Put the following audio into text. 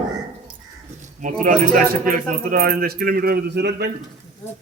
ಮಥುರಾದಿಂದ ಎಷ್ಟು ಕಿಲೋಮೀಟರ್ ಆಗುತ್ತೆ ಸೂರಜ್ ಭಾಯ್?